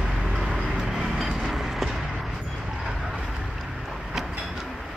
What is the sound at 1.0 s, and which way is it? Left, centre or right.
Vehicle, centre.